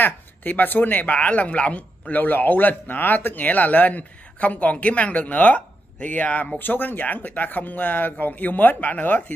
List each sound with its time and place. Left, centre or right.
0.0 s speech: left